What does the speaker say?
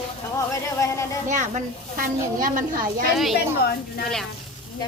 เอาออกไว้เด้อ ไว้ให้นั่นเด้อ เนี่ยมันพันธุ์อย่างเงี้ยมันหายาก เป็นบ่อนอยู่นะ แล้ว